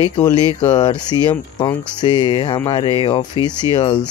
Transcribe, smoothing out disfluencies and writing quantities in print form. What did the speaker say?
को लेकर CM Punk से हमारे ऑफिशियल।